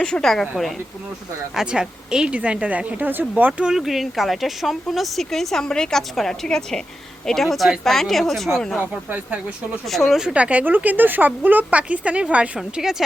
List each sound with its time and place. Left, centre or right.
0.0 s speech: centre
1.5 s a woman's voice: centre; by 3.5 s right
3.6 s speech: centre
8.8 s speech: right
9.8 s speech: centre
10.2 s a woman's voice: centre